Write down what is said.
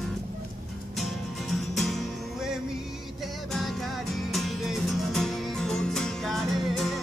上見てばかりで不意をつかれ。